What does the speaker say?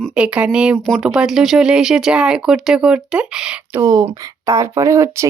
এখানে মোটু পাতলু চলে এসেছে হাই করতে করতে। তো তারপরে হচ্ছে।